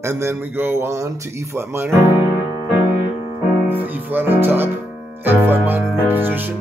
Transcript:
And then we go on to E flat minor, with E flat on top, A flat minor root position.